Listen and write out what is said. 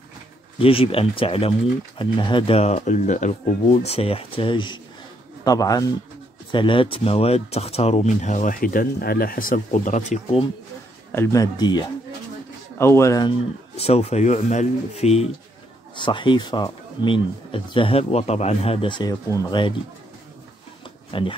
يجب أن تعلموا أن هذا القبول سيحتاج طبعا ثلاث مواد تختاروا منها واحدا على حسب قدرتكم المادية. أولا سوف يعمل في صحيفة من الذهب، وطبعا هذا سيكون غالي، يعني.